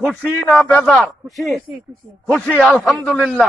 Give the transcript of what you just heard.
খুশি না বেজার? খুশি। খুশি, আলহামদুলিল্লাহ।